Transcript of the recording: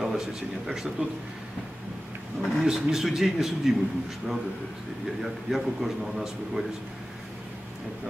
Ці не. Так што тут, ну, не судзі, не судимый будешь, правда? Тут як у кожнага у нас выходзіць. Это.